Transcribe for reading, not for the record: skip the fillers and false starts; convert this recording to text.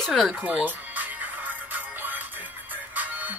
It's really cool.